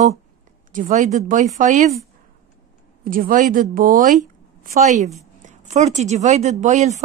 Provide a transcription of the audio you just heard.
Divided by 5 divided by 5. 40 divided by.